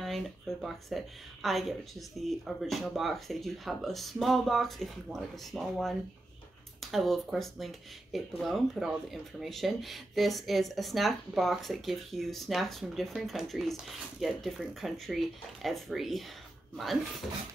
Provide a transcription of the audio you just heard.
For the box that I get, which is the original box. They do have a small box if you wanted a small one. I will, of course, link it below and put all the information. This is a snack box that gives you snacks from different countries. You get a different country every month.